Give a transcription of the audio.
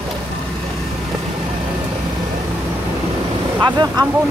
Am